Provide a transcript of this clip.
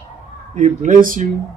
He bless you.